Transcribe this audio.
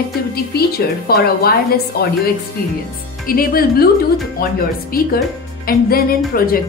Connectivity feature for a wireless audio experience. Enable Bluetooth on your speaker and then in Project.